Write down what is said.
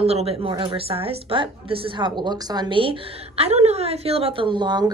A little bit more oversized, but this is how it looks on me. I don't know how I feel about the longer